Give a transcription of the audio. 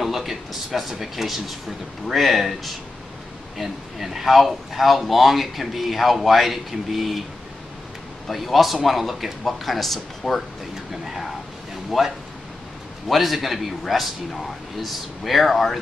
Look at the specifications for the bridge and how long it can be, how wide it can be, but you also want to look at what kind of support that you're going to have and what is it going to be resting on? Where are